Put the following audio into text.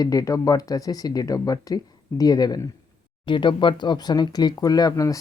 Date of birth আছে, সেই date of বার্থটি দিয়ে দেবেন। Date of birth অপশানে ক্লিক করলে আপনাদের